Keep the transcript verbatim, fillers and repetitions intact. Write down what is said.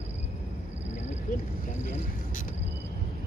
มันยังไม่ขึ้นตอนเย็น